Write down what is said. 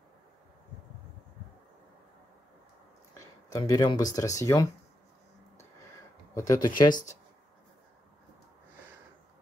Потом берем быстросъем. Вот эту часть.